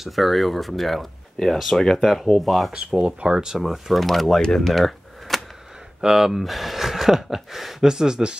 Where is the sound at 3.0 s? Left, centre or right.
Right.